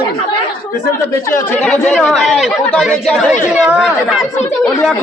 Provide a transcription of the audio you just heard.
পেশেন্টটা বেঁচে আছে। কোথায় বেঁচে আছে?